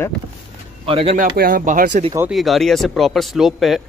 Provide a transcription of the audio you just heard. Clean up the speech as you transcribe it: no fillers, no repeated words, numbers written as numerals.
और अगर मैं आपको यहाँ बाहर से दिखाऊँ तो ये गाड़ी ऐसे प्रॉपर स्लोप पे है।